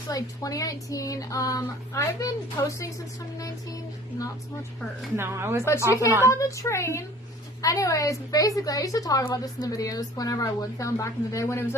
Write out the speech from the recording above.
Like 2019, I've been posting since 2019, not so much her. No, I was But she came on the train. Anyways, basically, I used to talk about this in the videos whenever I would film back in the day when it was.